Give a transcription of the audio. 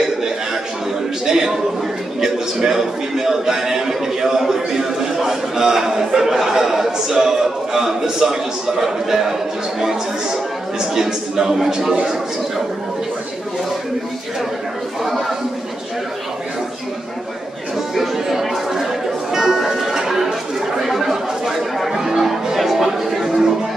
That they actually understand it. You get this male-female dynamic, and y'all with me on that? This song is just about the dad that just wants his kids to know how much he loves them. So.